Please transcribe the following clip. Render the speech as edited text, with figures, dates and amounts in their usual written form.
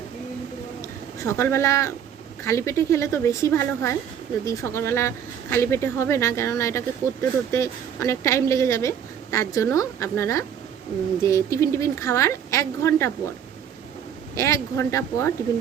সকালবেলা খালি পেটে খেলে তো বেশি ভালো হয়। যদি সকালবেলা খালি পেটে হবে না, কেননা এটাকে করতে ধরতে অনেক টাইম লেগে যাবে, তার জন্য আপনারা যে টিফিন খাওয়ার 1 ঘন্টা পর, 1 ঘন্টা পর টিফিন।